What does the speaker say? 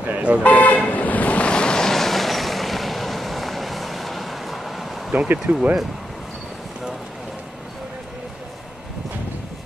Okay. Don't get too wet. No.